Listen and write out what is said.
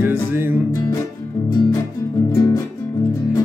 Gesinn.